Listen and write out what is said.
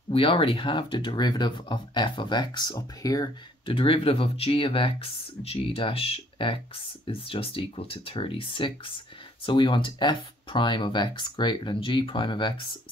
We already have the derivative of f of x up here. The derivative of g of x, g dash x, is just equal to 36. So we want f prime of x greater than g prime of x.